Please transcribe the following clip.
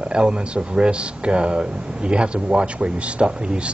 Elements of risk. You have to watch where you